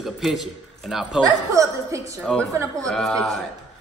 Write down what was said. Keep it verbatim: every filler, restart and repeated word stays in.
A picture and I posted. Let's pull up this picture. We're Oh my finna pull up this picture. God.